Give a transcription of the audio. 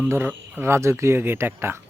সুন্দর রাজকীয় গেট একটা।